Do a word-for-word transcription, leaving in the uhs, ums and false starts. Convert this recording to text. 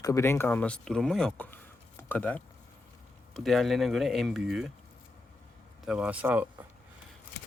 Bir renk alması durumu yok. Bu kadar. Bu diğerlerine göre en büyüğü. Devasa.